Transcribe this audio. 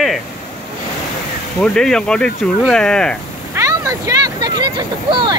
Mus deb yog nqos dej tsum xwb las. I almost drowned 'cause I couldn't touch the floor.